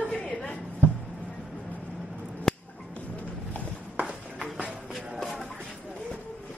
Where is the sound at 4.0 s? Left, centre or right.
Right.